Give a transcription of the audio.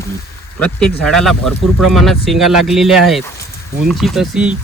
प्रत्येक झाडाला भरपूर प्रमाणात शेंगा लागलेल्या आहेत. उंची तशी.